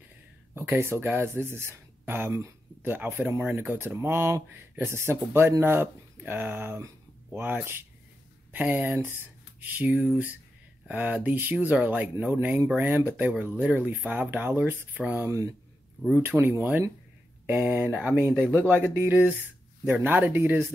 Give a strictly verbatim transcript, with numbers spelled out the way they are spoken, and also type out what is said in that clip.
Okay, so guys, this is um, the outfit I'm wearing to go to the mall. There's a simple button up, um, watch, pants, shoes. Uh, these shoes are like no name brand, but they were literally five dollars from Rue twenty-one. And I mean, they look like Adidas. They're not Adidas.